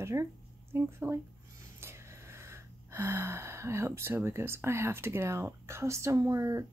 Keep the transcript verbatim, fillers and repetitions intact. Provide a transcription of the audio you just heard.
Better, thankfully. I hope so, because I have to get out custom work.